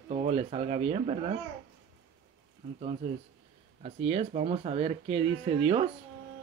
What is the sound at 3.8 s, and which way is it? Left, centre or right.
Speech, centre.